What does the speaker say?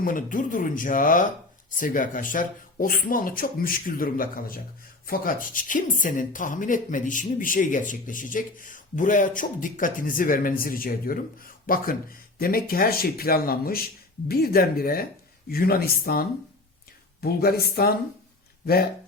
Durdurunca sevgili arkadaşlar, Osmanlı çok müşkül durumda kalacak. Fakat hiç kimsenin tahmin etmediği şimdi bir şey gerçekleşecek. Buraya çok dikkatinizi vermenizi rica ediyorum. Bakın, demek ki her şey planlanmış. Birdenbire Yunanistan, Bulgaristan ve